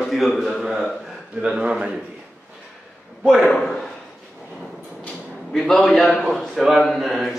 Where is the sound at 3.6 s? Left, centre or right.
Centre.